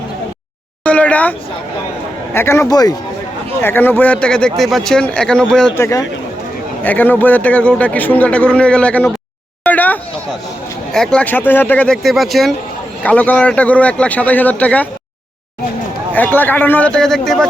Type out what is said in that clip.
হলো এটা 91, 91,000 টাকা দেখতেই পাচ্ছেন। 91,000 টাকা, 91,000 টাকার গরুটা কি সুন্দর একটা গরু নিয়ে গেল। 91। এটা 1,27,000 টাকা দেখতেই পাচ্ছেন। কালো কালার একটা গরু 1,27,000 টাকা। 1,58,000 টাকা দেখতেই পাচ্ছেন।